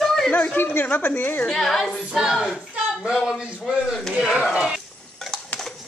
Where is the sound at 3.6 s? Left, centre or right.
Centre.